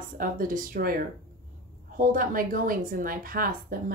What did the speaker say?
Of the destroyer. Hold up my goings in thy paths, that